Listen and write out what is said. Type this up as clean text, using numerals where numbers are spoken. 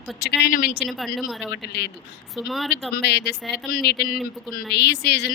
పుచ్చకాయను మించిన పండు మరొకటి లేదు. సుమారు 95% నీటిని నింపుకున్న ఈ సీజన్.